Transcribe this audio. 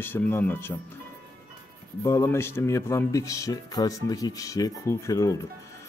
İşlemini anlatacağım. Bağlama işlemi yapılan bir kişi karşısındaki kişiye kul köle olur.